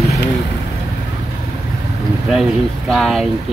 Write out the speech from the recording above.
មិនត្រូវរាជការគេ។